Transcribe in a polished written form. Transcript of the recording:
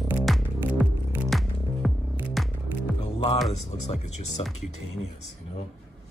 A lot of this looks like it's just subcutaneous, you know?